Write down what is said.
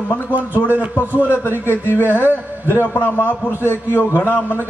मनकों ने छोड़े ने पशुओं रे तरीके जीवे है। जरे अपना महापुरुष कियो, घणा मनख।